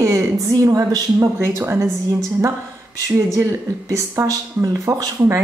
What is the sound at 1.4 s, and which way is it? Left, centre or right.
Speech, right.